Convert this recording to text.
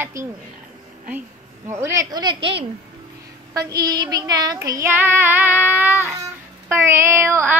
Ating, ay, ulit, ulit, game. Pag-ibig na kaya, pareho.